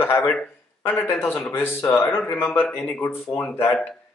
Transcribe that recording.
To have it under 10,000 rupees. I don't remember any good phone that